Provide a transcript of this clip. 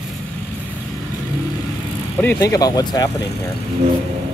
What do you think about what's happening here?